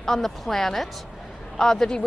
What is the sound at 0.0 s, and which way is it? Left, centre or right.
Speech, centre.